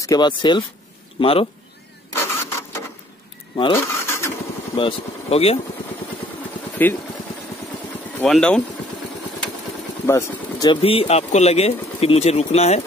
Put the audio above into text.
इसके बाद सेल्फ मारो मारो, बस हो गया। फिर वन डाउन, बस जब भी आपको लगे कि मुझे रुकना है।